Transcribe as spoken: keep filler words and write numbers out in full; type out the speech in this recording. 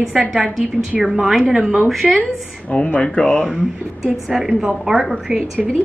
Dates that dive deep into your mind and emotions. Oh my god. Dates that involve art or creativity.